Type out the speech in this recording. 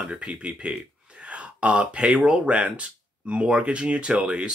Under PPP. Payroll, rent, mortgage and utilities.